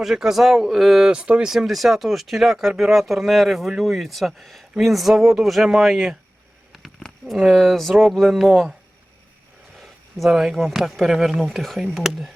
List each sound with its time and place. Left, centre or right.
0.0 s speech: centre
1.1 s speech: centre
1.5 s speech: centre
7.0 s a sound: centre
7.5 s speech: centre
9.7 s speech: centre
11.4 s speech: centre